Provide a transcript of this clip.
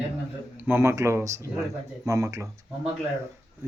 ಮೊಮ್ಮಕ್ಕಳು ಸರ್? ಮೊಮ್ಮಕ್ಕಳು. ಮೊಮ್ಮಕ್ಕಳು ಎರಡು.